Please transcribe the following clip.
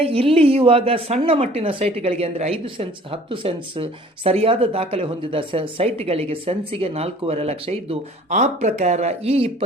ಇಲ್ಲಿ ಇವಾಗ ಸಣ್ಣ ಮಟ್ಟಿನ ಸೈಟ್ಗಳಿಗೆ, ಅಂದರೆ 5 ಸೆನ್ಸ್, 10 ಸೆನ್ಸ್ ಸರಿಯಾದ ದಾಖಲೆ ಹೊಂದಿದ ಸೈಟ್ಗಳಿಗೆ ಸೆನ್ಸಿಗೆ 4.5 ಲಕ್ಷ ಇದ್ದು, ಆ ಪ್ರಕಾರ ಈ